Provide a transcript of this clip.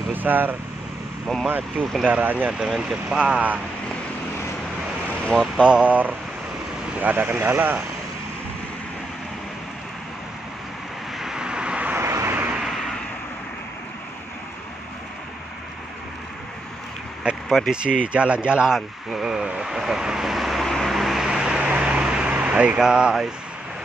Besar memacu kendaraannya dengan cepat. Motor nggak ada kendala. Ekspedisi jalan-jalan. Hai guys.